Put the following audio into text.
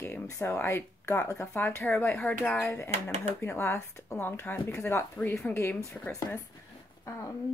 Games. So I got like a 5 terabyte hard drive, and I'm hoping it lasts a long time because I got 3 different games for Christmas.